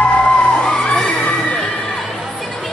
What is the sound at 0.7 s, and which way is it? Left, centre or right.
Children shouting, left.